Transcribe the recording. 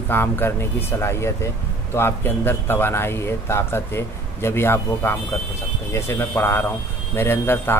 काम करने की सलाहियत है तो आपके अंदर तवानाई है, ताकत है, जब भी आप वो काम कर सकते हैं। जैसे मैं पढ़ा रहा हूँ, मेरे अंदर।